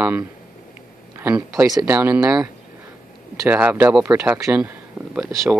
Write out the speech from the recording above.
And place it down in there to have double protection, but this will